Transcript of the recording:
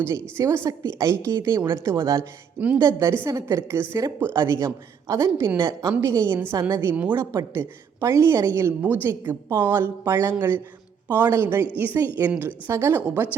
பூஜை சிவசக்தி ஐக்கியத்தை உணர்த்துவதால் இந்த தரிசனத்திற்கு சிறப்பு அதிகம். அதன் பின்னர் அம்பிகையின் சன்னதி மூடப்பட்டு பள்ளி அறையில் பூஜைக்கு பால், பழங்கள், பாடல்கள், இசை என்று சகல.